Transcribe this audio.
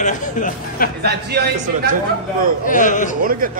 Is that Geo engine that? Bro, I want to get.